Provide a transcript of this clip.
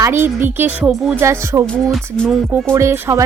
চারিদিকে সবুজ আর সবুজ, নৌকো করে সবাই।